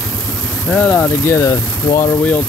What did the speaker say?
That ought to get a water wheel.